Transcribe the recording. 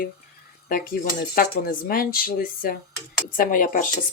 Так вони зменшилися. Це моя перша.